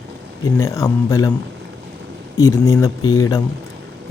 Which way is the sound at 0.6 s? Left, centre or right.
Centre.